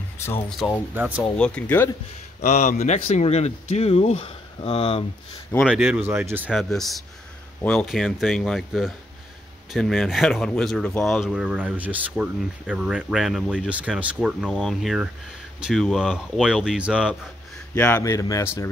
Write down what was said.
So that's all looking good. The next thing we're gonna do, and what I did was I just had this oil can thing like the Tin Man had on Wizard of Oz or whatever, and I was just squirting randomly, just kind of squirting along here to oil these up. Yeah, it made a mess and everything.